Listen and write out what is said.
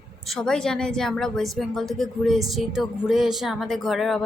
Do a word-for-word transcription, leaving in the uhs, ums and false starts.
সবাই জানে যে আমরা ওয়েস্ট বেঙ্গল থেকে ঘুরে এসেছি, তো ঘুরে এসে আমাদের ঘরের অবস্থা।